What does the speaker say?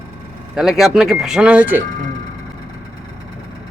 তাহলে কি আপনাকে ফাঁসানো হয়েছে? হুম।